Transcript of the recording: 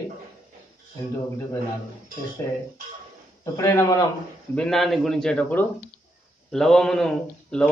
Into 1/4 చేస్తే, ఎప్పుడైనా మనం భిన్నాన్ని గుణించేటప్పుడు లవమును.